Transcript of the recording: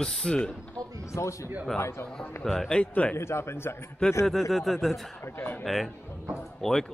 是，搜寻对啊，对，哎，对，约加分享。对对对对对对对，哎，我会。